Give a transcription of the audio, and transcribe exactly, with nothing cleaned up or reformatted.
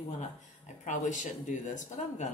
Wanna, I probably shouldn't do this, but I'm gonna.